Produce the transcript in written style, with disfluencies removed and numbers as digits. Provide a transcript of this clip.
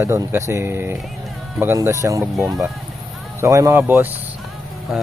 Doon kasi maganda siyang magbomba. So ngayon mga boss,